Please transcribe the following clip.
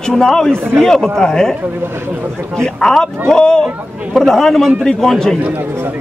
चुनाव इसलिए होता है कि आपको प्रधानमंत्री कौन चाहिए।